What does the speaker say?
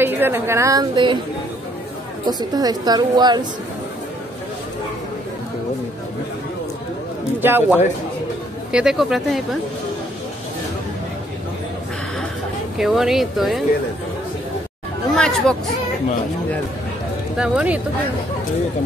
Ahí de las grandes. Cositas de Star Wars. Qué bonito, ¿no? Yagua. ¿Qué te compraste ahí, pa? Qué bonito, ¿eh? Un Matchbox. Está bonito. Sí, está.